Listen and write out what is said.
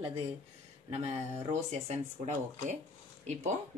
அல்லது நம்ம rose essence கூட ஓகே. இப்போ